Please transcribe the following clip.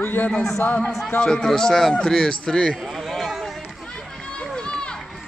U 1 sat, kao 47-33.